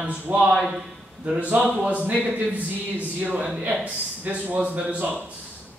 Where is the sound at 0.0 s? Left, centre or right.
Right.